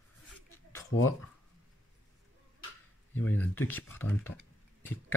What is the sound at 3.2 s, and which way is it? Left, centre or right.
Speech, centre.